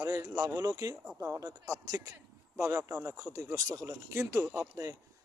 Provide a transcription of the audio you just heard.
লাভ হলো কি, আপনার অনেক আর্থিকভাবে আপনি অনেক ক্ষতিগ্রস্ত হলেন, কিন্তু আপনি